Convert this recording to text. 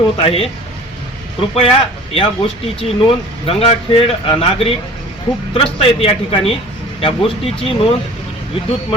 होत आहे. कृपया या गोष्टीची नोंद, गंगाखेड नागरिक खूप त्रस्त आहेत या ठिकाणी, या गोष्टीची नोंद विद्युत.